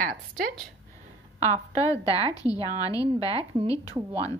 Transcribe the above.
Stitch. After that, yarn in back, knit one.